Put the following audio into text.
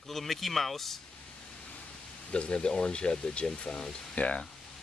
Little Mickey Mouse. Doesn't have the orange head that Jim found. Yeah.